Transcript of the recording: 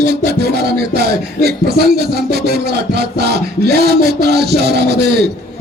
जिवंत ठेवणारा नेता आहे. एक प्रसंग सांगतो 2018चा. या मोताळा शहरामध्ये.